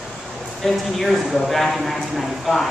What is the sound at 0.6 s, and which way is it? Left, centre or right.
Speech, centre.